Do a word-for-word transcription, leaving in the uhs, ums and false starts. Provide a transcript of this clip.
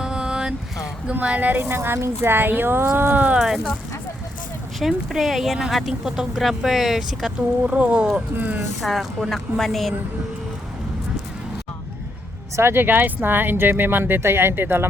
Gumala rin ang aming Zion. Siyempre, ayan ang ating photographer, si Katuro, mm, sa Kunakmanin. So aja guys, na enjoy me man dito ay Auntie Dola.